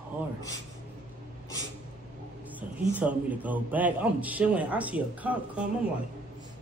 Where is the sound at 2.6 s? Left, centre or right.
Centre.